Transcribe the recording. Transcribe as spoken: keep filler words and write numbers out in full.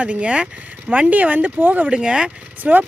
வண்டியை வந்து போக விடுங்க. ஸ்லோ.